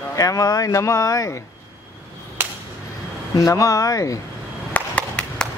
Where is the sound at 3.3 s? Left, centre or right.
Left.